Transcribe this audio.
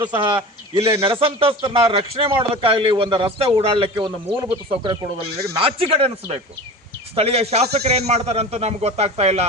ಸಹ ಇಲ್ಲಿ ನೆರೆಸಂತ್ರಸ್ತರನ್ನ ರಕ್ಷಣೆ ಮಾಡೋದಕ್ಕಾಗಲಿ ಒಂದು ರಸ್ತೆ ಓಡಾಡಲಿಕ್ಕೆ ಒಂದು ಮೂಲಭೂತ ಸೌಕರ್ಯ ಕೊಡೋದ್ರಲ್ಲಿ ನಾಚಿಕೆಡೆ ಅನಿಸ್ಬೇಕು. ಸ್ಥಳೀಯ ಶಾಸಕರು ಏನ್ ಮಾಡ್ತಾರೆ ಅಂತ ನಮ್ಗೆ ಗೊತ್ತಾಗ್ತಾ ಇಲ್ಲ.